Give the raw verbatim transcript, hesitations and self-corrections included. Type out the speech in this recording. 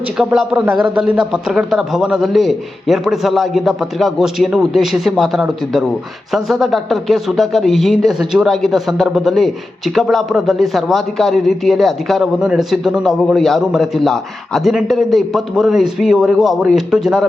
ಚಿಕ್ಕಬಳ್ಳಾಪುರ ನಗರದಲ್ಲಿನ ಪತ್ರಕರ್ತರ ಭವನದಲ್ಲಿ ಏರ್ಪಡಿಸಲಾಗಿದ್ದ ಪತ್ರಿಕಾಗೋಷ್ಠಿಯನ್ನು ಉದ್ದೇಶಿಸಿ ಮಾತನಾಡುತ್ತಿದ್ದರು. ಸಂಸದ ಡಾಕ್ಟರ್ ಕೆ ಸುಧಾಕರ್ ಈ ಹಿಂದೆ ಸಚಿವರಾಗಿದ್ದ ಸಂದರ್ಭದಲ್ಲಿ ಚಿಕ್ಕಬಳ್ಳಾಪುರದಲ್ಲಿ ಸರ್ವಾಧಿಕಾರಿ ರೀತಿಯಲ್ಲಿ ಅಧಿಕಾರವನ್ನು ನಡೆಸಿದ್ದನ್ನು ನಾವುಗಳು ಯಾರೂ ಮರೆತಿಲ್ಲ. ಹದಿನೆಂಟರಿಂದ ಇಪ್ಪತ್ತ್ಮೂರನೇ ಇಸ್ವಿಯವರೆಗೂ ಅವರು ಎಷ್ಟು ಜನರ.